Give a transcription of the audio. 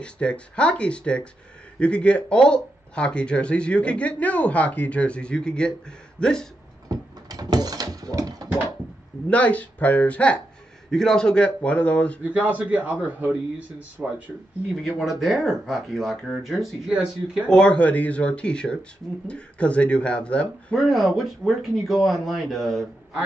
Sticks, hockey sticks. You could get old hockey jerseys. You could get new hockey jerseys. You could get this nice Predators hat. You could also get one of those. You can also get other hoodies and sweatshirts. You can even get one of their Hockey Locker jersey shirts. Yes, you can. Or hoodies or T-shirts, because they do have them. Where can you go online to?